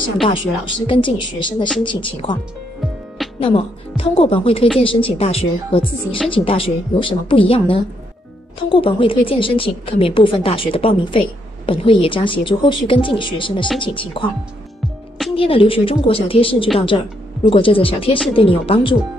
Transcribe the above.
向大学老师跟进学生的申请情况。那么，通过本会推荐申请大学和自行申请大学有什么不一样呢？通过本会推荐申请，可免部分大学的报名费。本会也将协助后续跟进学生的申请情况。今天的留学中国小贴士就到这儿。如果这则小贴士对你有帮助，